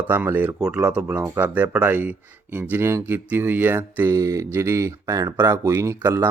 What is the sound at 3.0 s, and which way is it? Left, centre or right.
Speech, right.